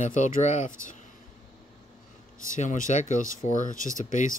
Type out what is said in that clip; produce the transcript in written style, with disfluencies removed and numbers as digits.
NFL Draft. See how much that goes for. It's just a base.